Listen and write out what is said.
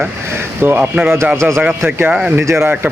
তো আপনারা যার যার জায়গা থেকে নিজেরা একটা।